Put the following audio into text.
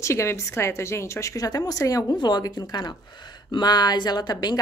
Antiga a minha bicicleta, gente. Eu acho que eu já até mostrei em algum vlog aqui no canal. Mas ela tá bem